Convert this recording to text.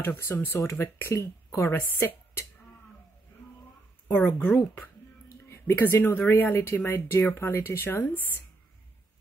Of some sort of a clique or a sect or a group. Because you know the reality, my dear politicians.